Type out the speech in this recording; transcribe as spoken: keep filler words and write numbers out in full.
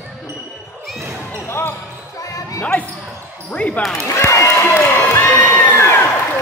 Nice rebound.